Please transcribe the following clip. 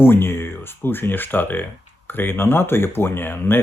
Японією. Сполучені Штати — країна НАТО, Японія не